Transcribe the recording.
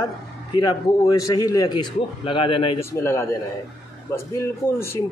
फिर आपको वैसे ही ले के इसको लगा देना है, इसमें लगा देना है, बस बिल्कुल सिंपल।